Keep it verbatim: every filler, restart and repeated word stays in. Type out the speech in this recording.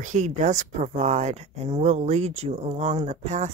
He does provide and will lead you along the path.